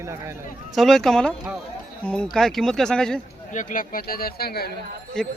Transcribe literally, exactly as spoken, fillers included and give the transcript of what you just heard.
चालू आहेत का मला? मग काय किंमत काय सांगायची? एक लाख पाच हजार सांगायला. एक.